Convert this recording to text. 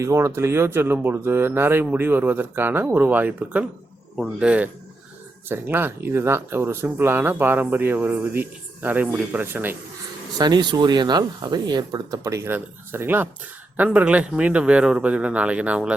திரிகோணத்திலேயோ செல்லும் பொழுது நரைமுடி வருவதற்கான ஒரு வாய்ப்புகள் உண்டு. சரிங்களா? இதுதான் ஒரு சிம்பிளான பாரம்பரிய ஒரு விதி. நரைமுடி பிரச்சனை சனி சூரியனால் அவை ஏற்படுத்தப்படுகிறது. சரிங்களா நண்பர்களே? மீண்டும் வேற ஒரு பதிவுடன் நாளைக்கு நான் உங்களை.